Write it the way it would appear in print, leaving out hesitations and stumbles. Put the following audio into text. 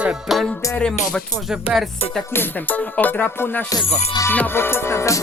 Będę rymować, tworzę wersy, tak jestem, od rapu naszego. Nowoczesna.